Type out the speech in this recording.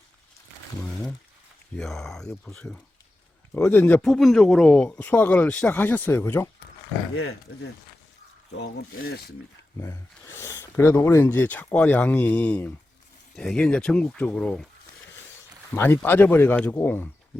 네. 이야, 이거 보세요. 어제 이제 부분적으로 수확을 시작하셨어요. 그죠? 예, 어제 조금 빼냈습니다. 네. 그래도 올해 이제 착과량이 되게 이제 전국적으로 많이 빠져버려 가지고.